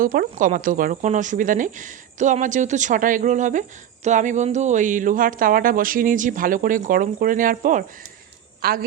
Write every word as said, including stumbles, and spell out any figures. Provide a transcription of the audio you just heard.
পারো, কমাতেও পারো, কোনো অসুবিধা নেই। তো আমার যেহেতু ছটা এগরোল হবে, তো আমি বন্ধু ওই লোহার তাওয়াটা বসিয়ে নিয়েছি। ভালো করে গরম করে নেওয়ার পর আগে।